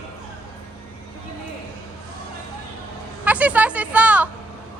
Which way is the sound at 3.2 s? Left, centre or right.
Centre.